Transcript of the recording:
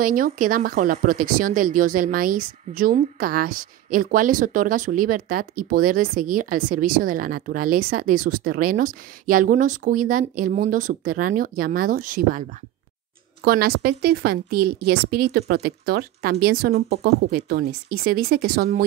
Dueño quedan bajo la protección del dios del maíz, Yum Kaax, el cual les otorga su libertad y poder de seguir al servicio de la naturaleza, de sus terrenos, y algunos cuidan el mundo subterráneo llamado Xibalba. Con aspecto infantil y espíritu protector, también son un poco juguetones y se dice que son muy